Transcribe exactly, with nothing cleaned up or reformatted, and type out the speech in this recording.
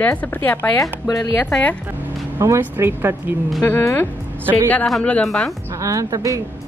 Seperti apa ya? Boleh lihat saya? Aku mau straight cut gini. Mm-hmm. Straight cut, alhamdulillah gampang. Uh-uh, tapi.